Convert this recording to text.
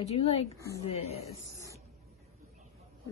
I do like this.